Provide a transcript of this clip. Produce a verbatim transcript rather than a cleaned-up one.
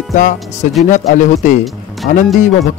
सजविण्यात आले होते. आनंदी व भक्ती.